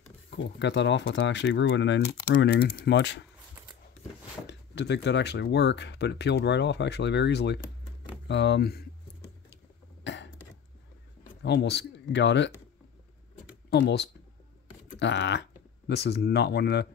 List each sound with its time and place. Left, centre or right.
0.4 s speech: left
2.4 s speech: left
4.5 s speech: left
10.0 s cough: left
11.4 s speech: left
13.7 s speech: left